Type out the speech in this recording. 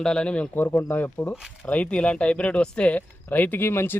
ఉండాలని మేము కోరుకుంటున్నాం. ఎప్పుడు రైతు ఇలాంటి హైబ్రిడ్ వస్తే రైతుకి మంచి.